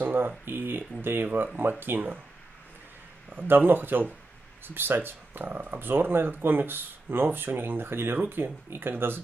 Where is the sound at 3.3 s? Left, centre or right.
Right.